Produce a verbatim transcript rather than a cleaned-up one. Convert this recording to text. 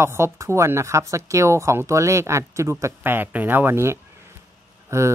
ครบถ้วนนะครับ สเกลของตัวเลขอาจจะดูแปลกๆหน่อยนะวันนี้ เออ